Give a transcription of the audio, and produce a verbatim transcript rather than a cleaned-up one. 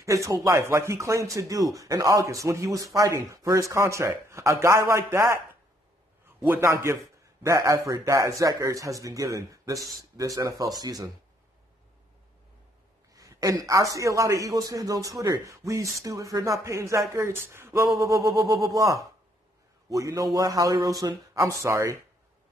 His whole life, like he claimed to do in August when he was fighting for his contract. A guy like that would not give that effort that Zach Ertz has been given this, this N F L season. And I see a lot of Eagles fans on Twitter. We stupid for not paying Zach Ertz. Blah, blah, blah, blah, blah, blah, blah, blah, blah. Well, you know what, Howie Roseman? I'm sorry.